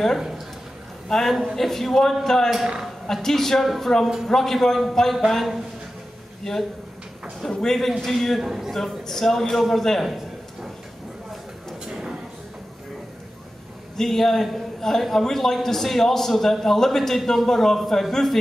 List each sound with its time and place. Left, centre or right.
1.0 s a man's voice: centre
7.6 s a man's voice: centre
8.4 s a man's voice: centre
8.7 s a man's voice: centre
10.0 s a sound: centre
11.8 s a sound: centre
13.9 s a man's voice: centre